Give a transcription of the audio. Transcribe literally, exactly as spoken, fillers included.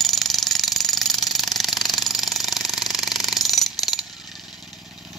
(no speech)